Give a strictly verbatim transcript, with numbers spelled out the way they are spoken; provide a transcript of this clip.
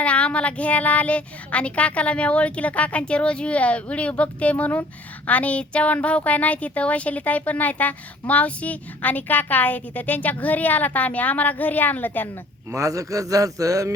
आम्हाला घ्यायला आले आणि काकाला मी ओळखीलं, काकांचे रोज व्हिडिओ बघते म्हणून. आणि चव्हाण भाऊ काय नाही तिथं, वैशाली ताई पण नाही, ता मावशी आणि काका आहे तिथं. त्यांच्या घरी आला तर आम्ही, आम्हाला घरी आणलं त्यांना. माझं कसं झालं.